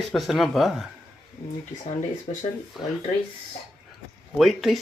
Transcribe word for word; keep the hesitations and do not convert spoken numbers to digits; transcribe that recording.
ஸ்பெஷல்னாப்பா? இன்னைக்கு Sunday special white rice. White rice.